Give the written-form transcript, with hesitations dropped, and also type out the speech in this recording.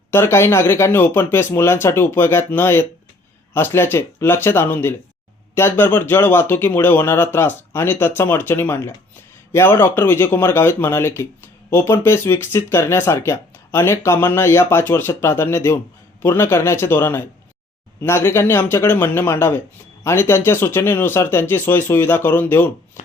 तर काही नागरिकांनी ओपन स्पेस मुलांसाठी उपयोगात न येत असल्याचे लक्षात आणून दिले. त्याचबरोबर जड वाहतुकीमुळे होणारा त्रास आणि तत्सम अडचणी मांडल्या. यावर डॉक्टर विजयकुमार गावित म्हणाले की, ओपन स्पेस विकसित करण्यासारख्या अनेक कामांना या 5 वर्षात प्राधान्य देऊन पूर्ण करण्याचे धोरण आहे. नागरिकांनी आमच्याकडे म्हणणे मांडावे आणि त्यांच्या सूचनेनुसार त्यांची सोयीसुविधा करून देऊन.